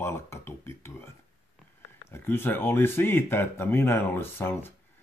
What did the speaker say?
Palkkatukityön. Ja kyse oli siitä, että minä en ole saanut.